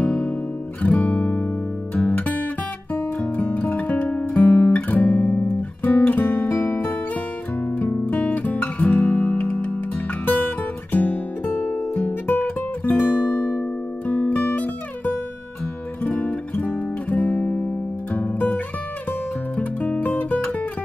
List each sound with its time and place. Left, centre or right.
0.0 s music: left
0.8 s guitar: left
2.0 s music: left
3.2 s guitar: left
9.1 s music: left
16.0 s guitar: left
19.5 s music: left